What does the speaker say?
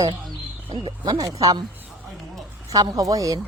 มันให้ค่ำ ค่ำเขาบ่เห็น